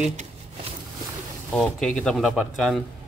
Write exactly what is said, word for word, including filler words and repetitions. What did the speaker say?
Oke, kita mendapatkan.